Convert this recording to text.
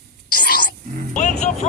Wins a